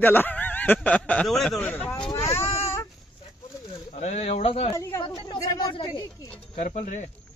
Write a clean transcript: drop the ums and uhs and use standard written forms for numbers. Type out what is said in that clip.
त्याला. जवळ आहे, जवळ आहे. अरे एवढाच आहे. करपल रे.